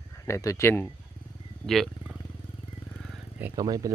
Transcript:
ไนโตรเจน เยอะ แต่ก็ไม่เป็น